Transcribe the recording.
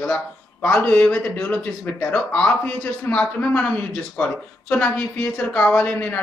కదా, వాళ్ళు ఏవైతే డెవలప్ చేసి పెట్టారో ఆ ఫీచర్స్ని మాత్రమే మనం యూజ్ చేసుకోవాలి. సో నాకు ఈ ఫీచర్ కావాలి అని నేను